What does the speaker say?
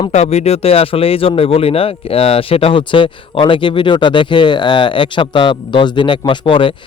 দামটা ভিডিওতে আসলে এই জন্যই বলি না, সেটা হচ্ছে অনেকে ভিডিওটা দেখে এক সপ্তাহ 10 দিন 1 মাস পরে।